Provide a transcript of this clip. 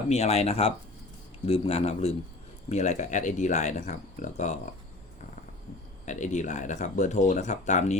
มีอะไรนะครับ ลืมงานครับลืม มีอะไรกับ add ID Line นะครับ แล้วก็ add ID Line นะครับ เบอร์โทรนะครับ ตามนี้